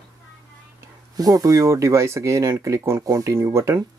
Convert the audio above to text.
Go to your device again and click on continue button.